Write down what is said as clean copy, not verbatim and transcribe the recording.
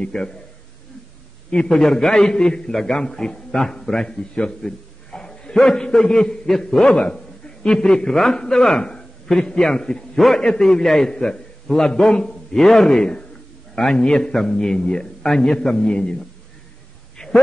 И повергает их к ногам Христа, братья и сестры. Все, что есть святого и прекрасного в христианстве, все это является плодом веры, а не сомнения, а не сомнения. Что